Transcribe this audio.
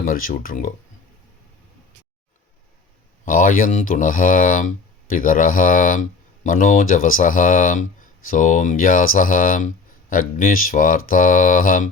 மறிச்சு விட்ருங்கோ. ஆயந்துனஹ பிதரஹ மனோஜவசஹ சோம்யாசஹ அக்னிஸ்வார்த்தாஹ.